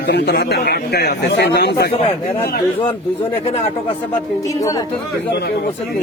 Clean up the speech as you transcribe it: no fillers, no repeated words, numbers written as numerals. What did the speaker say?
তার হাতে আটকায় আছে, সে নামটা কি? শোনেন, এরা দুজন দুজন এখানে আটক আছে বা তিনজন, কেউ বলছে দুজন, কেউ বলছে।